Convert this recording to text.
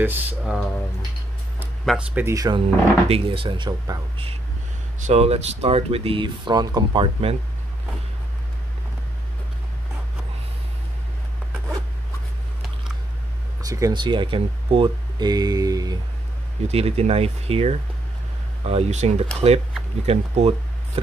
This Maxpedition Daily Essential Pouch. So let's start with the front compartment. As you can see, I can put a utility knife here using the clip. You can put